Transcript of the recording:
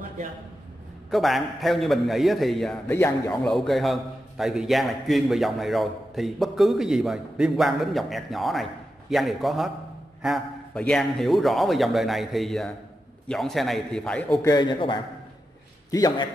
Các bạn, theo như mình nghĩ thì để Giang dọn là ok hơn, tại vì Giang là chuyên về dòng này rồi, thì bất cứ cái gì mà liên quan đến dòng ẹt nhỏ này Giang đều có hết ha. Và Giang hiểu rõ về dòng đời này thì dọn xe này thì phải ok nha các bạn. Chỉ dòng ẹt.